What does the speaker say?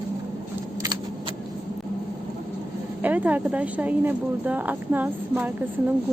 Evet arkadaşlar, yine burada Aknaz markasının